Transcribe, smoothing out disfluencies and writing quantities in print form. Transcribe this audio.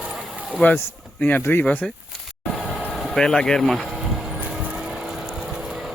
બસ અહીંયા ડ્રીપ હશે પહેલા ગેરમાં.